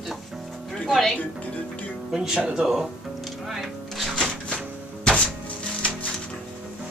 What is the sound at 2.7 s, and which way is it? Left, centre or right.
Music, centre.